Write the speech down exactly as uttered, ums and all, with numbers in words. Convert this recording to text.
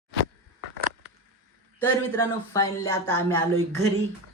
तर मित्रांनो, फायनली आता आम्ही आलोय घरी.